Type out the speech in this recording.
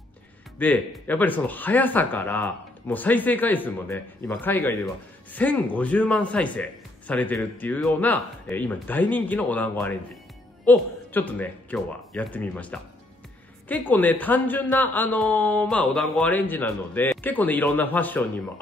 で、やっぱりその速さから、もう再生回数もね、今海外では1050万再生されてるっていうような、今大人気のお団子アレンジをちょっとね、今日はやってみました。結構ね、単純な、まあ、お団子アレンジなので、結構ね、いろんなファッションにも。